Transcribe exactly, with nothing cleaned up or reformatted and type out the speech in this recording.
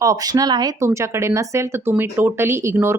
Optional आहे, तुमच्याकडे नसेल तर तुम्ही टोटली इग्नोर.